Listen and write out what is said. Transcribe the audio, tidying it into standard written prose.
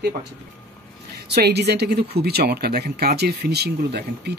পাঠিয়ে দিবেন। সো এই ডিজাইনটা কিন্তু খুবই চমৎকার, দেখেন কাজের ফিনিশিংগুলো দেখেন।